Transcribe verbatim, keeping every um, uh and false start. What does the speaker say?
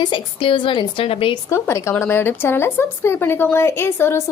Exclusive and instant அப்டேட்ஸ்க்கு மறக்காம நம்ம YouTube சேனலை சப்ஸ்கிரைப் பண்ணிக்கோங்க. எஸ், ஒரு.